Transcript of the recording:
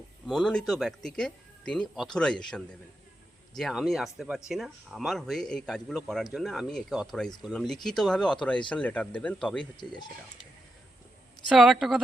মনোনীত ব্যক্তিকে তিনি অথরাইজেশন দেবেন যে আমি আসতে পারছি না, আমার হয়ে এই কাজগুলো করার জন্য আমি একে অথরাইজ করলাম, লিখিতভাবে অথরাইজেশন লেটার দেবেন, তবেই হচ্ছে যে সেটা হবে। স্যার, আর একটা কথা।